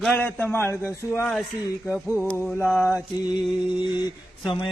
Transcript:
गळ्यात माळग सुवासिक फुलाची. समय.